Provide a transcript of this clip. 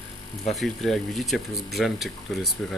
Dwa filtry, jak widzicie, plus brzęczyk, który słychać.